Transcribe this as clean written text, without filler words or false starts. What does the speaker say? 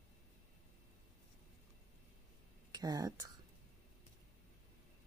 4.